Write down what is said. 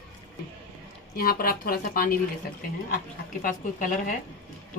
यहाँ पर आप थोड़ा सा पानी भी ले सकते हैं। आपके पास कोई कलर है तो।